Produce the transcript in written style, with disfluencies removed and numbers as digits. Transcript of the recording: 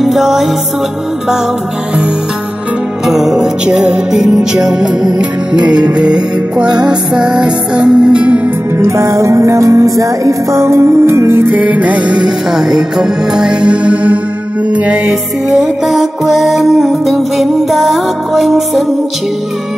Đói suốt bao ngày, vợ chờ tin chồng ngày về quá xa xăm. Bao năm giải phóng như thế này phải không anh? Ngày xưa ta quen từng viên đá quanh sân trường.